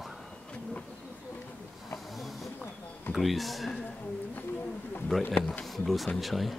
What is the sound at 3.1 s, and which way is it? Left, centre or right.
Speech, centre.